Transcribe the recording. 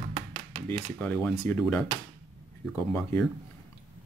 Basically, once you do that, if you come back here,